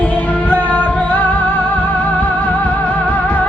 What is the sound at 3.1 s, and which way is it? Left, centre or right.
Music, left.